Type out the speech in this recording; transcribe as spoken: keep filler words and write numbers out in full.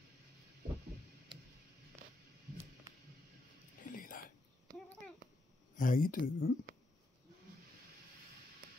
Hey Lilo. How you do?